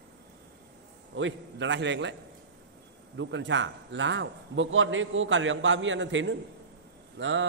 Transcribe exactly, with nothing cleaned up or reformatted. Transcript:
โอ้ยอะไรแรงแล้ว ดูกัญชาแล้วเมื่อก่อนนี้กูกันเรื่องบาเมียนั่นเทนึง นะ